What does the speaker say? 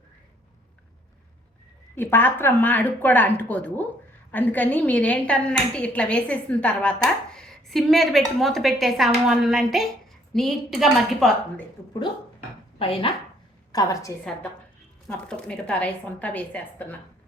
ఈ పాత్ర అమ్మ అడుగు కూడా అంటుకోదు. అందుకని మీరేంటనంటే ఇట్లా వేసేసిన తర్వాత సిమ్ మీద పెట్టి మూత పెట్టేసాము అని అంటే నీట్గా మగ్గిపోతుంది. ఇప్పుడు పైన కవర్ చేసేద్దాం. మొత్తం మిగతా రైస్ అంతా వేసేస్తున్నా.